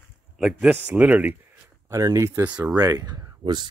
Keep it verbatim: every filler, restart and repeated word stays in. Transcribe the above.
Like this, literally, underneath this array was